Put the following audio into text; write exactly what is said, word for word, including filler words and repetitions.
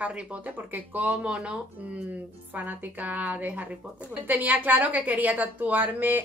Harry Potter, porque cómo no, mmm, fanática de Harry Potter. Tenía claro que quería tatuarme.